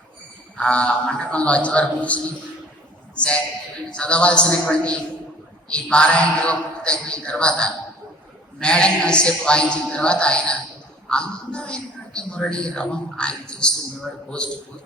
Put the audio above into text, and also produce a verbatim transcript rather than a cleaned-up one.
ఆ మండపంలో చివర కూర్చుని చదవాల్సినటువంటి ఈ పారాయణలో పూర్తయిపోయిన తర్వాత మేడం కాసేపు వాయించిన తర్వాత ఆయన అందమైనటువంటి మురళీ రవం ఆయన చేస్తుండేవాడు. పోస్ట్.